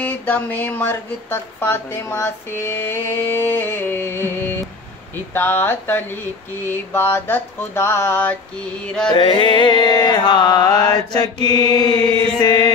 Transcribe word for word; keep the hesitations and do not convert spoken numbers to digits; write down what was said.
दमे मर्ग तक फातिमा से इताअत अली की इबादत खुदा की रहे हाथ चकी से।